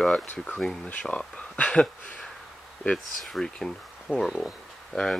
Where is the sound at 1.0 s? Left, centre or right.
Centre.